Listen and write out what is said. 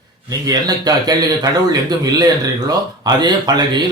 நீங்க என்ன கேள்வி கடவுள் எங்கும் இல்லை என்றீர்களோ அதே பலகையில்.